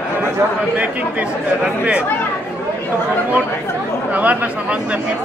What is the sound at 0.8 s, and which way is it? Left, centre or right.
Speech, centre.